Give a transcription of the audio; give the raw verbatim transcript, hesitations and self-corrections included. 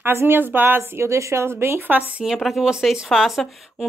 As minhas bases, eu deixo elas bem facinha para que vocês façam um